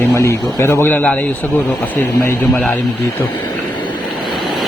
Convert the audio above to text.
Maligo. Pero wag lang lalayo siguro kasi medyo malalim dito.